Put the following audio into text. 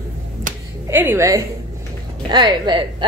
Anyway. All right, but.